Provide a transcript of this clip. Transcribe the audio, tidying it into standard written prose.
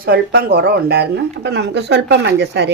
സ്വല്പം കുറവുണ്ടായിരുന്നു, അപ്പം നമുക്ക് സ്വല്പം പഞ്ചസാര.